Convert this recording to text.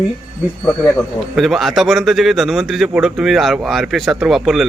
मी बीज प्रक्रिया करतो. म्हणजे मग आतापर्यंत जे काही धन्वंतरीचे प्रोडक्ट तुम्ही RPS 76 वापरलेले.